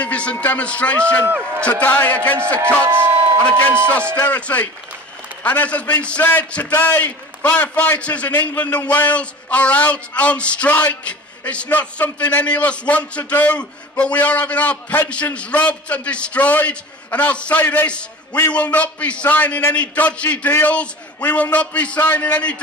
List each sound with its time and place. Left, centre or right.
0.0 s a man's voice: centre
2.8 s speech: right
3.9 s a man's voice: centre